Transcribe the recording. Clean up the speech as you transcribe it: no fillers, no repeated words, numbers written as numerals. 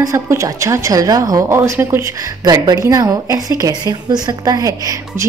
सब कुछ अच्छा चल रहा हो और उसमें कुछ गड़बड़ी ना हो, ऐसे कैसे हो सकता है? जी।